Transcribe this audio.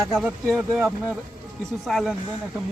1000 টাকা দিয়ে আপনার কিছু চাল আনবেন, একটা।